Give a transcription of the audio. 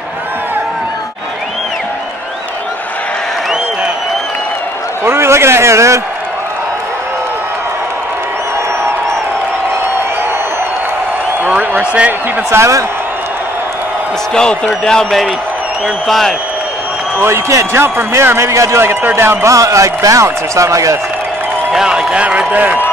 What are we looking at here, dude? We're keeping silent? Let's go, third down, baby. 3rd and 5. Well, you can't jump from here. Maybe you got to do a third down bounce or something like this. Yeah, like that right there.